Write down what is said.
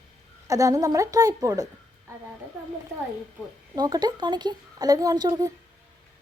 അതാണ് നമ്മുടെ ട്രൈപോഡ്. അതാണ് നമ്മുടെ ട്രൈപോഡ്. നോക്കട്ടെ, കാണിക്ക്, അല്ലെങ്കിൽ കാണിച്ചു കൊടുക്ക്.